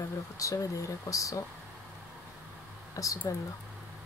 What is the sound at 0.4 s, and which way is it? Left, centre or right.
Speech, left.